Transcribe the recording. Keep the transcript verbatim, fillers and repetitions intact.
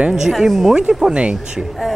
Grande e muito imponente. É.